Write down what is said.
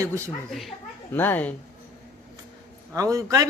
गुशी म्हणजे? नाही. अहो काय.